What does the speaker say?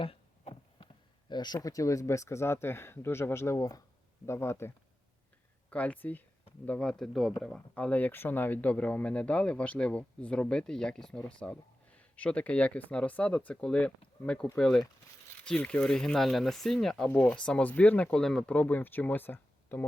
Що хотілося би сказати, дуже важливо давати кальцій, давати добрива. Але якщо навіть добрива ми не дали, важливо зробити якісну розсаду. Що таке якісна розсада? Це коли ми купили тільки оригінальне насіння або самозбірне, коли ми пробуємо, вчимося. Тому